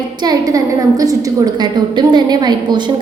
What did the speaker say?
ആയിട്ട് തന്നെ നമുക്ക് ചുറ്റി കൊടുക്കാം കേട്ടോ. ഒട്ടും തന്നെ വൈറ്റ് പോർഷൻ.